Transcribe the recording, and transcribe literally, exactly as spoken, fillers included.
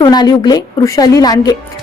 Sonali Ugale, Vrushali Landge.